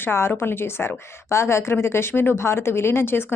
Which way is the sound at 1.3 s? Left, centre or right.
Left.